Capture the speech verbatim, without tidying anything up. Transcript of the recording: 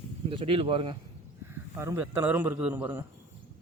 இந்த செடியில் பாருங்கள், அரும்பு எத்தனை அரும்பு இருக்குதுன்னு பாருங்கள்.